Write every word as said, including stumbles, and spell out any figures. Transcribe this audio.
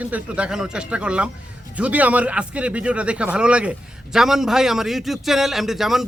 কিন্তু একটু দেখানোর চেষ্টা করলাম। যদি আমার আজকের এই ভিডিওটা দেখে ভালো লাগে, জামান ভাই আমার YouTube channel MD জামান।